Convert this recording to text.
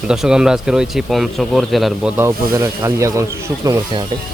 দর্শক, আমরা আজকে রয়েছি পঞ্চগড় জেলার বোদা উপজেলার কালিয়াগঞ্জ শুকনো মরিচের হাটে।